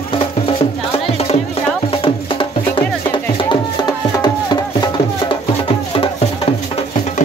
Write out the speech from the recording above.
जाओ ना लड़कियां भी जाओ, एंटर होते हुए करना है।